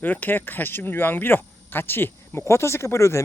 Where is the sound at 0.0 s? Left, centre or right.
Left.